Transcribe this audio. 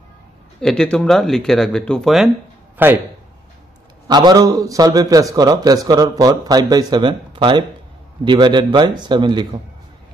এটি তোমরা লিখে রাখবে 2.5। আবারও সলভে প্রেস করো, প্রেস করার পর 5 by 7, 5 divided by 7 লিখো।